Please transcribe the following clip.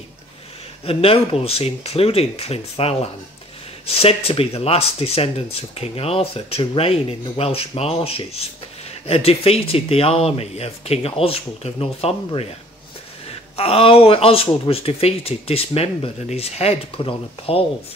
And nobles, including Cynddylan, said to be the last descendants of King Arthur to reign in the Welsh marches, defeated the army of King Oswald of Northumbria. Oh, Oswald was defeated, dismembered, and his head put on a pole.